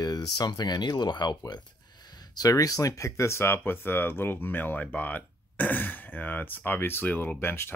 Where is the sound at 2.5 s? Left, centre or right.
Left.